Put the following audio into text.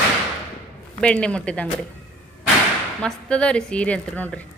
ಬೆಣ್ಣೆ ಮುಟ್ಟಿದಂಗೆ ರೀ. ಮಸ್ತ್ ಅದಾವ ರೀ ಸೀರೆ ಅಂತ ನೋಡ್ರಿ.